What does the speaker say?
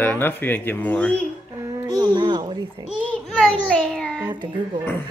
That enough? You're going to get more? I don't know. What do you think? Eat my lamb. I have to Google it.